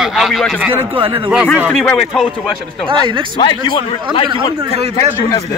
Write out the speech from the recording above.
How we worship the stone. Gonna go another way. Prove to me where we're told to worship the stone. Hey, next week, like you want textual evidence.